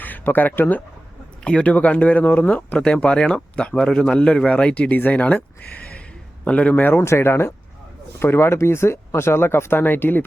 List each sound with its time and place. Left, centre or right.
0.0 s speech: left
1.5 s speech: left
2.7 s a man's voice: centre
7.0 s speech: left